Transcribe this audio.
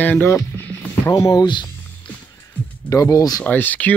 Stand up, promos, doubles, Ice Cube.